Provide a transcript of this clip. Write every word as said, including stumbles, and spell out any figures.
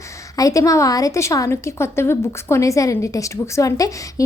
అయితే మా వారైతే షానుకి కొత్తవి బుక్స్ కొనేసారండి, టెక్స్ట్ బుక్స్. అంటే.